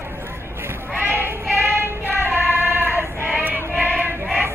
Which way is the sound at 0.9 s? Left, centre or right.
Right.